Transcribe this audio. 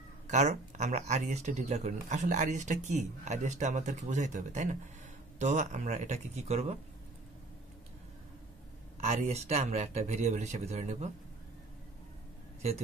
কারণ আমরা আরইএসটা ডিক্লেয়ার করিনি। আসলে আরইএসটা কি, আরইএসটা আমাদেরকে বোঝাইতে হবে, তাই না? তো আমরা এটাকে কি করব, আরইএসটা আমরা একটা ভেরিয়েবল হিসেবে ধরে নেব, যেহেতু।